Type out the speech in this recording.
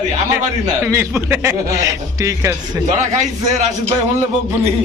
আমার বাড়ি না। মিরপুরে। ঠিক আছে। ধরা খাইছে রাশিদ ভাই, শুনলে বকবুনি।